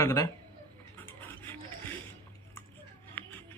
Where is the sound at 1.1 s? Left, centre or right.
Centre.